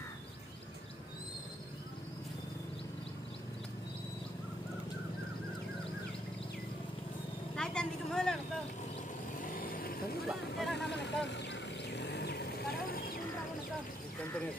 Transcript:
தாய் தந்தைக்கு முதல்ல வணக்கம். குருவுக்கு வணக்கம். கடவுளுக்கு மூன்றாம் வணக்கம். தனித்தனியாக.